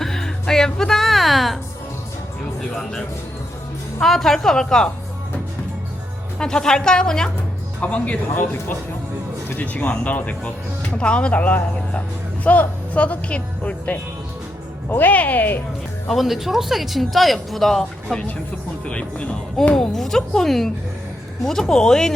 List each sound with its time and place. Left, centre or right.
0.0 s music: centre
4.0 s speech: centre
6.4 s speech: centre
9.6 s speech: left
16.0 s speech: centre
18.9 s speech: centre
19.7 s speech: centre